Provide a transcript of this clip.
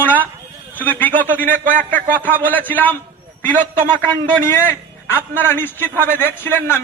না, শুধু বিগত দিনে কয়েকটা কথা বলেছিলাম তিলোত্তমা কাণ্ড নিয়ে, আপনারা নিশ্চিতভাবে দেখছিলেন না।